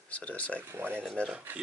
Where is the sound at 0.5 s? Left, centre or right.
Right.